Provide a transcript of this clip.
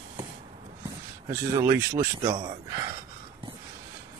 This is a leashless dog.